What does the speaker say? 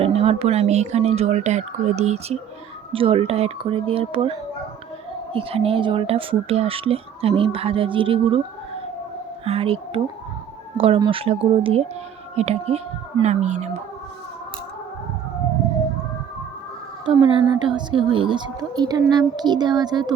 নেওয়ার পর আমি এখানে জলটা অ্যাড করে দিয়েছি। জলটা অ্যাড করে দেওয়ার পর এখানে জলটা ফুটে আসলে আমি ভাজা জিরে গুঁড়ো আর একটু গরম মশলা গুঁড়ো দিয়ে এটাকে নামিয়ে নেব। তো আমার রান্নাটা আজকে হয়ে গেছে। তো এটার নাম কি দেওয়া যায়? তো।